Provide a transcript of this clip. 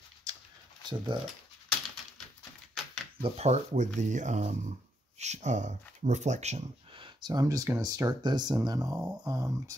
to the part with the reflection. So I'm just going to start this, and then I'll